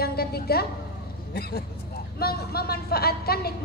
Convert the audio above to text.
Yang ketiga, memanfaatkan nikmat.